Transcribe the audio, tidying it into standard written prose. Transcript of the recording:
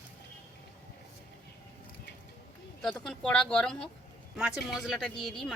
ততক্ষণ কড়া গরম হোক, মাছের মশলাটা দিয়ে দিই।